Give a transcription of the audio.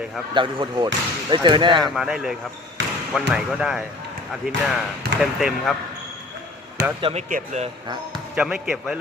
ครับ อยากดูโหดๆได้เจอแน่ อาทิตย์หน้ามาได้เลยครับ วันไหนก็ได้ อาทิตย์หน้าเต็มๆครับ แล้วจะไม่เก็บเลย ฮะ จะไม่เก็บไว้